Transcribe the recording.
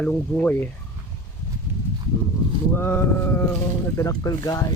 Lungbuhay eh. Wow, nagdadakkel guys.